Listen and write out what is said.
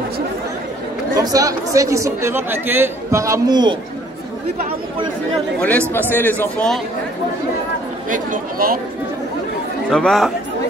Comme ça, ceux qui sont devant la quai, par amour, on laisse passer les enfants avec nos mamans. Ça va?